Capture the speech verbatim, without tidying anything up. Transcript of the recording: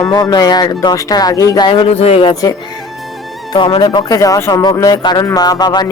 সম্ভব নয়, আর দশটার আগেই গায়ে হলুদ হয়ে গেছে, তো আমাদের পক্ষে যাওয়া সম্ভব নয়, কারণ মা বাবা।